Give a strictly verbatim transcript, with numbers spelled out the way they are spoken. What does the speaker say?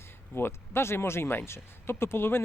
Вот. Даже може й менше. Тобто половини.